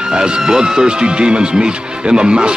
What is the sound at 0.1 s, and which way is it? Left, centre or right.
Speech, centre.